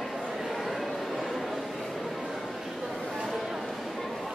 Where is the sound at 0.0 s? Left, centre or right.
Centre.